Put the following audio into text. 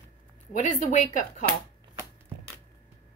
What is the wake-up call?